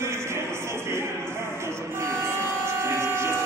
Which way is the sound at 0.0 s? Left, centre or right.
Right.